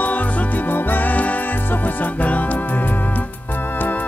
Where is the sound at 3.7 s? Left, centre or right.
Left.